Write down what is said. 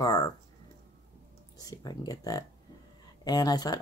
Let's see if I can get that. And I thought,